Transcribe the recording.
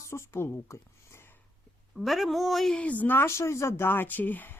Сполуки. Беремо з нашої задачі.